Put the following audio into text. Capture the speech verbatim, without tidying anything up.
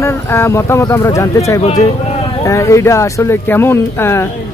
মতামত আমরা জানতে চাইবো যে এইটা আসলে কেমন।